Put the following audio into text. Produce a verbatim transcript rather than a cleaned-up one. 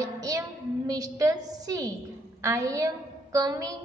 Am Mister C. I am coming.